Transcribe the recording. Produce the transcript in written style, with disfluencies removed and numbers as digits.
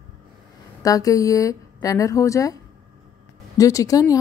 ताकि ये टेंडर हो जाए। जो चिकन यहाँ।